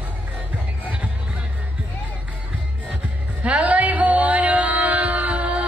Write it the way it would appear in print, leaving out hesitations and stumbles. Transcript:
Halo Ibu.